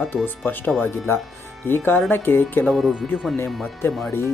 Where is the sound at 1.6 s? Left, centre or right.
Left.